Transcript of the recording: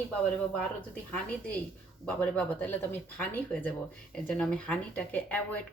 বাবারে বাবা, আরও যদি হানি দেই, বাবারে বাবা, তাহলে তো আমি ফানি হয়ে যাব। এর জন্য আমি হানিটাকে অ্যাভয়েড।